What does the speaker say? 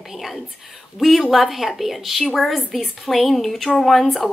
Headbands. We love headbands. She wears these plain neutral ones a